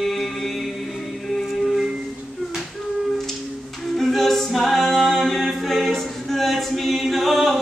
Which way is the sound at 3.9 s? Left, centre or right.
Centre.